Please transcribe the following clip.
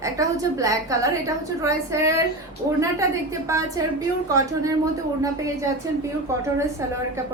একটা হচ্ছে black colour. এটা হচ্ছে ড্রেসের ওড়নাটা দেখতে পাচ্ছেন, পিওর কটনের মধ্যে ওড়না পেয়ে যাচ্ছেন, পিওর কটনের সালোয়ার কাপড়।